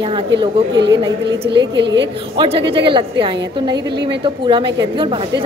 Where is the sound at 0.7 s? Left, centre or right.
Right.